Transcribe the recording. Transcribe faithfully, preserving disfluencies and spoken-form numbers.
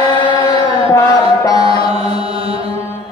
พร้อมตัง